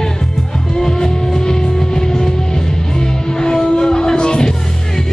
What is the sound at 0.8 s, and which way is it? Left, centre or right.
Music, left.